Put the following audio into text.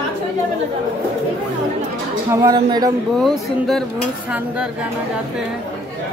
हमारा मैडम बहुत सुंदर, बहुत शानदार गाना गाते हैं।